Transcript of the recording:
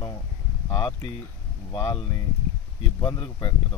ఆపి వాళ్ళని ఇబ్బందులకు పెట్టడం.